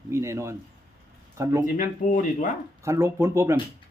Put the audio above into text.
มีแน่นอน คันลง สิแม่นปู่นี่ตั๊ว คันลงผลปุ๊บนั่น